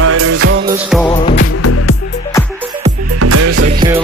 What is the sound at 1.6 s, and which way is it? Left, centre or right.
Music, left.